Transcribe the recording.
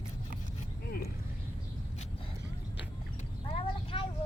ওরা বলে খাইবো।